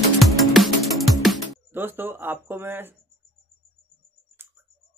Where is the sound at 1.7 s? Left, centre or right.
Right.